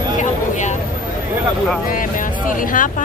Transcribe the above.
Naye amewasili hapa.